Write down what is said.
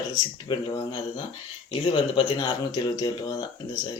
Shift பண்ணிடுவாங்க. அதுதான். இது வந்து பார்த்திங்கன்னா 677 ரூபா தான் இந்த சாரி.